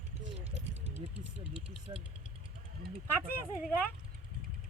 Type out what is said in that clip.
কাছে আছে জায়গায়।